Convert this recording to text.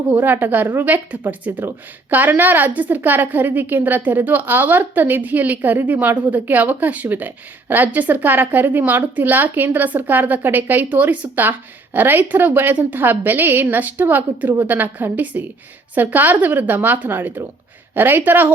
ಹೋರಾಟಗಾರರು ವ್ಯಕ್ತಪಡಿಸಿದರು. ಕಾರಣ, ರಾಜ್ಯ ಸರ್ಕಾರ ಖರೀದಿ ಕೇಂದ್ರ ತೆರೆದು ಆವರ್ತ ನಿಧಿಯಲ್ಲಿ ಖರೀದಿ ಮಾಡುವುದಕ್ಕೆ ಅವಕಾಶವಿದೆ. ರಾಜ್ಯ ಸರ್ಕಾರ ಖರೀದಿ ಮಾಡುತ್ತಿಲ್ಲ. ಕೇಂದ್ರ ಸರ್ಕಾರದ ಕಡೆ ಕೈ ತೋರಿಸುತ್ತಾ ರೈತರು ಬೆಳೆದಂತಹ ಬೆಲೆ ನಷ್ಟವಾಗುತ್ತಿರುವುದನ್ನು ಖಂಡಿಸಿ ಸರ್ಕಾರದ ವಿರುದ್ಧ ಮಾತನಾಡಿದರು. ರೈತರ.